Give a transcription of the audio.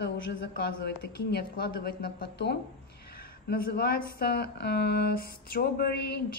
Уже заказывать, такие не откладывать на потом. Называется Strawberry.